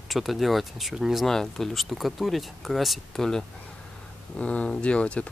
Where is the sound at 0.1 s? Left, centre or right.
Centre.